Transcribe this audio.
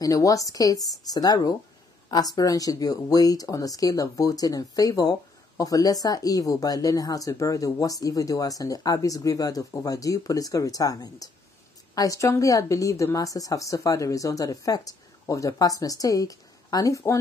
In a worst-case scenario, aspirants should be weighed on the scale of voting in favor of a lesser evil by learning how to bury the worst evildoers in the abyss graveyard of overdue political retirement. I strongly believe the masses have suffered the resultant effect of their past mistake, and if only